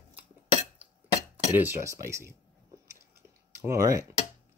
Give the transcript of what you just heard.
It is just spicy. Well, all right.